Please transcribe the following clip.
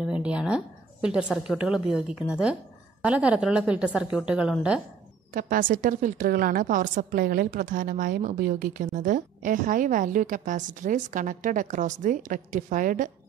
വേണ്ടിയാണ് ഫിൽറ്റർ സർക്യൂട്ടുകൾ ഉപയോഗിക്കുന്നത്. പലതരത്തിലുള്ള ഫിൽറ്റർ സർക്യൂട്ടുകളുണ്ട്. കപ്പാസിറ്റർ ഫിൽറ്ററുകളാണ് പവർ സപ്ലൈകളിൽ പ്രധാനമായും ഉപയോഗിക്കുന്നത്. A high value capacitor is connected across the rectified.